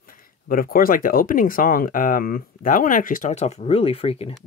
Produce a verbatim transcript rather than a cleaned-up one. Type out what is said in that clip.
But of course, like the opening song, um, that one actually starts off really freaking